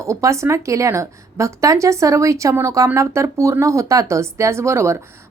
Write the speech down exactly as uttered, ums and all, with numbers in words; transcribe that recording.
उपासना केल्यानं भक्तांच्या सर्व इच्छा मनोकामना तर पूर्ण होतातच, त्याचबरोबर.